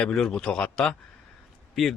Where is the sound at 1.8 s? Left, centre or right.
Centre.